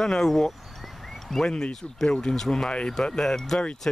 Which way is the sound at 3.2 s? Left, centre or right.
Centre.